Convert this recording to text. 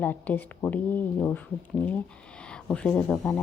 Blood test করিয়ে এই ওষুধ নিয়ে ওষুধের দোকানে।